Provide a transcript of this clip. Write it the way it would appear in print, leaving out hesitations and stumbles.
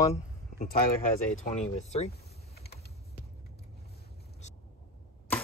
And Tyler has a 20 with 3.